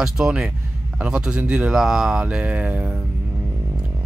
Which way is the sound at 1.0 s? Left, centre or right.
Centre.